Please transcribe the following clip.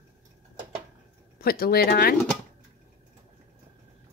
Put the lid on.